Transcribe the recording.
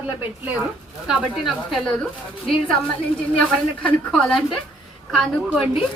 పెట్టలేరు కాబట్టి నాకు తెలియదు. దీనికి సంబంధించింది ఎవరైనా కనుక్కోవాలంటే కనుక్కోండి.